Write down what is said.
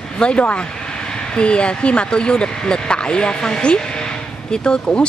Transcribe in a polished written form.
Với đoàn. Thì khi mà tôi du lịch tại Phan Thiết thì tôi cũng